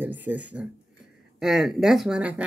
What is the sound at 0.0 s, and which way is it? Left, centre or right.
Speech, centre.